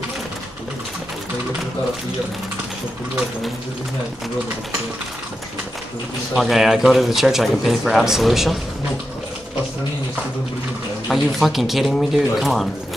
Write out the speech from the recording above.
Okay, I go to the church, I can pay for absolution? Are you fucking kidding me, dude? Come on.